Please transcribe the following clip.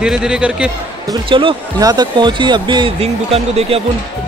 धीरे धीरे करके। तो फिर चलो यहाँ तक पहुँची। अब भी जिंक दुकान को देखे अपन।